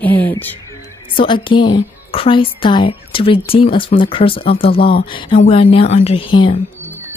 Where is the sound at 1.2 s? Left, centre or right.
Centre.